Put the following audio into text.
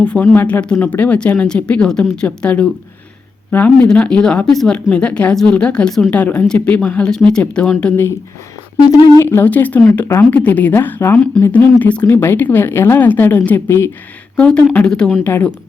Phone మాట్లాడుతున్నప్పుడే వచ్చానని చెప్పి గౌతమ్ చెప్తాడు. రామ్ మిథున ఏదో ఆఫీస్ వర్క్ మీద క్యాజువల్గా కలిసి ఉంటారు అని చెప్పి మహాలక్ష్మి చెప్తూ ఉంటుంది. మిథునని లవ్ చేస్తున్నట్టు రామ్కి తెలియదా? రామ్ మిథునని తీసుకుని బయటకు ఎలా వెళ్తాడు అని చెప్పి గౌతమ్ అడుగుతూ ఉంటాడు.